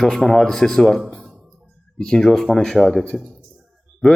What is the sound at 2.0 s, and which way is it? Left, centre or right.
A man's voice, centre.